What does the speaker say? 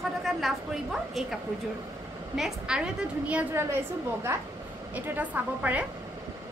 টকাত লাভ কৰিব এই কাপোৰযোৰ। নেক্সট আৰু এটা ধুনীয়া যোৰা লৈ আহিছোঁ বগাত, এইটো এটা চাব পাৰে।